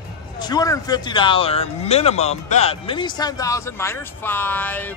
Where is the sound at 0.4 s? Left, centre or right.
Centre.